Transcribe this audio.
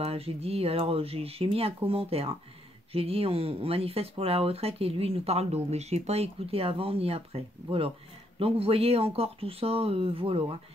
J'ai dit, alors j'ai mis un commentaire, hein. J'ai dit on manifeste pour la retraite et lui il nous parle d'eau, mais je n'ai pas écouté avant ni après. Voilà. Donc vous voyez encore tout ça, voilà. Hein.